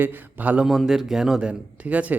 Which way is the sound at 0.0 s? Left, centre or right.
Right.